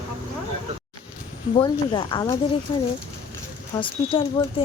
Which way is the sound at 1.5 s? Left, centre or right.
Centre.